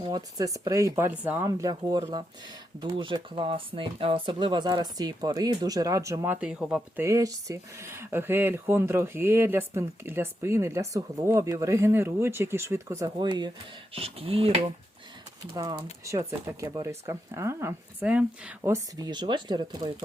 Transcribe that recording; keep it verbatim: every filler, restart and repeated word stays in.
От це спрей бальзам для горла. Дуже класний. А особливо зараз цієї пори. Дуже раджу мати його в аптечці. Гель, хондрогель для спин, для спини, для суглобів, регенеруючий, який швидко загоює шкіру. Да. Що це таке, Бориска? А, це освіжувач для ротової.